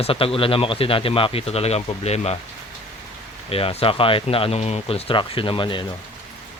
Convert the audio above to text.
Sa tag-ulan naman kasi natin makita talaga ang problema. Ayan, sa kahit na anong construction naman eh, no.